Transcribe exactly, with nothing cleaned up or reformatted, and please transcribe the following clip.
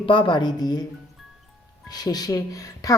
বা বাড়ি দিয়ে। শেষে।